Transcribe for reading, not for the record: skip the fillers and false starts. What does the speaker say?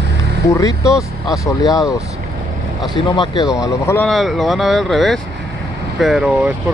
Burritos asoleados. Así nomás quedó. A lo mejor lo van a ver al revés, pero es por